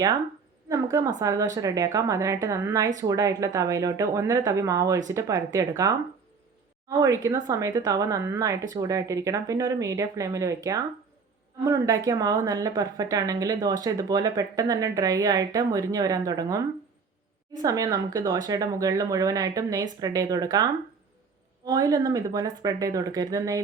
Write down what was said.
നമുക്ക് മസാല ദോശ റെഡിയാക്കാം. അതിനായിട്ട് നന്നായി ചൂടായിട്ടുള്ള തവയിലോട്ട് 1.5 തവി മാവ് ഒഴിച്ചിട്ട് പരത്തിയെടുക്കാം. മാവ് ഒഴിക്കുന്ന സമയത്ത് തവ നന്നായിട്ട് ചൂടായിട്ടിരിക്കണം. പിന്നെ ഒരു മീഡിയം ഫ്ലെയിമിൽ വെക്കാം. നമ്മളുണ്ടാക്കിയ മാവ് നല്ല പെർഫെക്റ്റ് ആണെങ്കിൽ ദോശ ഇതുപോലെ പെട്ടെന്ന് തന്നെ ഡ്രൈ ആയിട്ട് മുരിഞ്ഞ് വരാൻ തുടങ്ങും. ഈ സമയം നമുക്ക് ദോശയുടെ മുകളിൽ മുഴുവനായിട്ടും നെയ്യ് സ്പ്രെഡ് ചെയ്ത് കൊടുക്കാം. ഓയിലൊന്നും ഇതുപോലെ സ്പ്രെഡ് ചെയ്ത് കൊടുക്കരുത്. നെയ്യ്.